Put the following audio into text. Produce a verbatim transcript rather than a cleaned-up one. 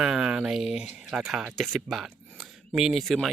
มาในราคา เจ็ดสิบ บาท มีนี่ซื้อมา